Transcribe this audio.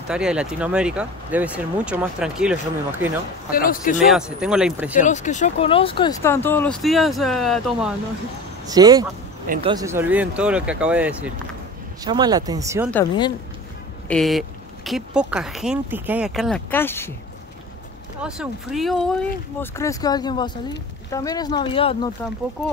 Área de Latinoamérica debe ser mucho más tranquilo, yo me imagino. Acá se me hace, tengo la impresión. De los que yo conozco están todos los días tomando. ¿Sí? Entonces olviden todo lo que acabé de decir. Llama la atención también qué poca gente que hay acá en la calle. Hace un frío hoy, ¿vos crees que alguien va a salir? También es Navidad, no tampoco.